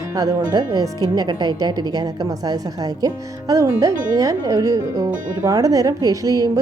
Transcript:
അതുകൊണ്ട് സ്കിന്നൊക്കെ ടൈറ്റായിട്ടിരിക്കാനൊക്കെ മസാജ് സഹായിക്കും. അതുകൊണ്ട് ഞാൻ ഒരുപാട് നേരം ഫേഷ്യൽ ചെയ്യുമ്പോൾ.